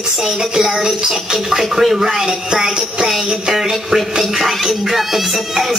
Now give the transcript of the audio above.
Save it, load it, check it, quick rewrite it, plug it, play it, burn it, rip it, drag it, drop it, zip and.